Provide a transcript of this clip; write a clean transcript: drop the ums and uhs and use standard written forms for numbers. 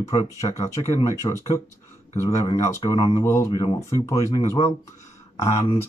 Probe to check our chicken, make sure it's cooked, because with everything else going on in the world, we don't want food poisoning as well. And